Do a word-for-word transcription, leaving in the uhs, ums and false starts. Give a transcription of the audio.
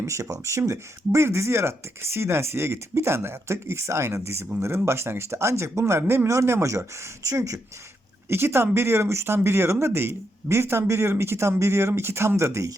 Yapalım. Şimdi bir dizi yarattık. C'den C'ye gittik. Bir tane daha yaptık. İkisi aynı dizi bunların başlangıçta. Ancak bunlar ne minör ne majör. Çünkü iki tam bir yarım, üç tam bir yarım da değil. bir tam bir yarım, iki tam bir yarım, iki tam da değil.